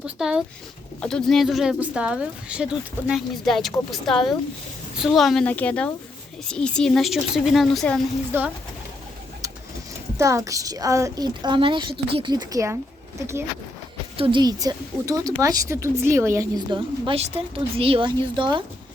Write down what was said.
Поставив, а тут знизу вже я поставив. Ще тут одне гніздечко поставив, соломи накидав і сіна, щоб собі наносили на гніздо. Так, а в мене ще тут є клітки такі. Тут дивіться, отут, бачите, тут зліва є гніздо. Бачите, тут зліва гніздо.